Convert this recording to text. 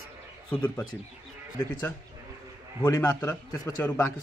सुदूरपश्चिमदेखि छ भोलि मात्र, त्यसपछि अरू बाँकी।